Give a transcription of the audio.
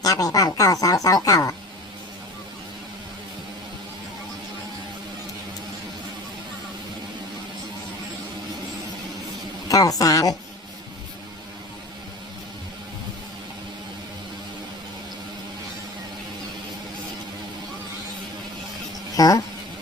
จับให้พร้อม 92 29 93 เอา